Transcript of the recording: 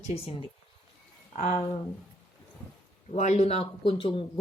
చేసింది. వాళ్ళు నాకు కొంచెం.